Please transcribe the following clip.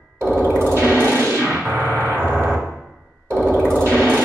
(no speech)